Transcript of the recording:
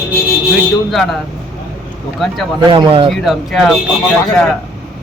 भेट देऊन जाणार. लोकांच्या मनात चीड आमच्या पक्षाच्या.